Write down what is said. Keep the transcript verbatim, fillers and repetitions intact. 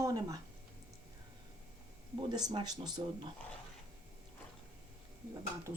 Нема. Буде смачно все одно. Забагато.